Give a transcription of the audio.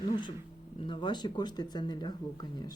Ну, щоб на ваші кошти це не лягло, звісно.